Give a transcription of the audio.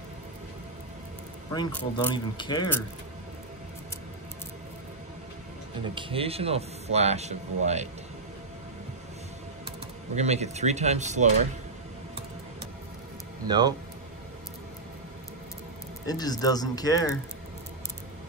BrainCoil don't even care. An occasional flash of light. We're gonna make it 3 times slower. Nope. It just doesn't care.